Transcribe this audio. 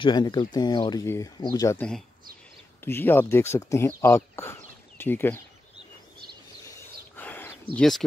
जो है निकलते हैं और ये उग जाते हैं। तो ये आप देख सकते हैं आक, ठीक है, ये इसके।